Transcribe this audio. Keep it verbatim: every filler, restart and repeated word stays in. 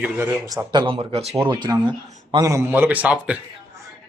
இருக்காரு, அவர் சட்டை இல்லாமல் இருக்காரு. சோறு வைக்கிறாங்க. வாங்க, நம்ம முதல்ல போய் சாப்பிட்டு.